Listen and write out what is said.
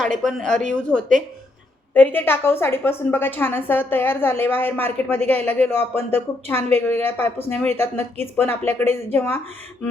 साडी पण रियूज होते. तरी ते टाकाऊ साडीपासून बघा छान असं तयार झाले. बाहेर मार्केटमध्ये घ्यायला गेलो आपण तर खूप छान वेगवेगळ्या पायपुसण्या मिळतात नक्कीच, पण आपल्याकडे जेव्हा.